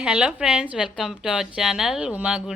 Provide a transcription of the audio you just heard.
Hello friends, welcome to our channel Uma.